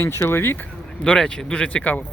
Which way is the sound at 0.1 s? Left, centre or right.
Left.